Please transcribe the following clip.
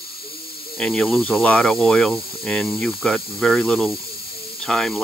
And you lose a lot of oil, and you've got very little time.